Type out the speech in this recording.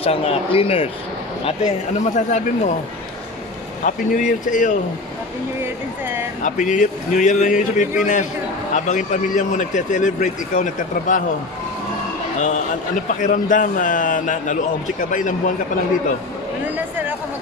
Isang cleaners. Ate, ano masasabi mo? Happy New Year sa iyo. Happy New Year din, sir. Happy New Year, New Year na New Year sa Pilipinas. Habang yung pamilya mo nagse-celebrate, ikaw nagtatrabaho. Ano pakiramdam? Na homesick ka ba? Ilang buwan ka pa lang dito? Ano na, sir, ako.